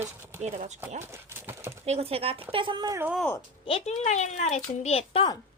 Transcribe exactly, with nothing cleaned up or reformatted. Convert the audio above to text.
얘다 넣어줄게요. 그리고 제가 택배 선물로 옛날 옛날에 준비했던